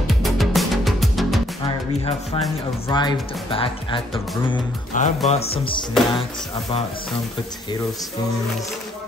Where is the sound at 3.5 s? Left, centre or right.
Centre.